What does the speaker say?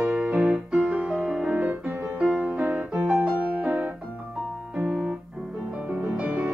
(no speech)